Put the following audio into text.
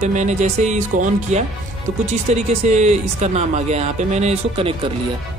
मैंने जैसे ही इसको ऑन किया तो कुछ इस तरीके से इसका नाम आ गया। यहाँ पे मैंने इसको कनेक्ट कर लिया।